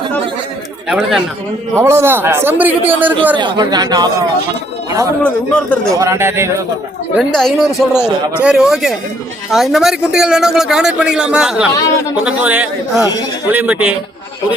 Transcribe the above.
அவ்வளவுதான். செம்பரி குட்டி ஒண்ணு இருக்கு பாருங்க. அவங்களுக்கு இன்னொருத்தருது. 2500 சொல்றாரு. சரி, ஓகே. இந்த மாதிரி குட்டிகள் வேணா உங்களை கான்டாக்ட் பண்ணிக்கலாமா? குன்னத்தூர், புளியம்பட்டி.